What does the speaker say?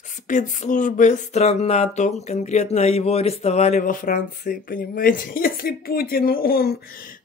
Спецслужбы стран НАТО. Конкретно его арестовали во Франции, понимаете? Если Путин, он.